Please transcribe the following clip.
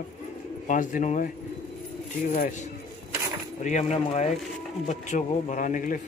5 दिनों में, ठीक है गाइस। और ये हमने मंगाया बच्चों को भराने के लिए।